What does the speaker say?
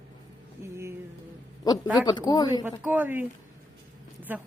І От так, випадкові. Випадкові.